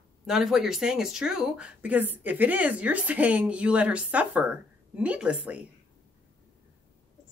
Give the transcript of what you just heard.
Not if what you're saying is true, because if it is, you're saying you let her suffer needlessly.